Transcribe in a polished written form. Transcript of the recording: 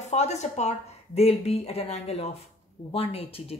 Farthest apart, they'll be at an angle of 180 degrees.